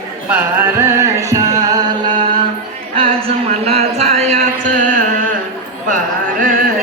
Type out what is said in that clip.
बारशाला, आज मला जायाचं. बार.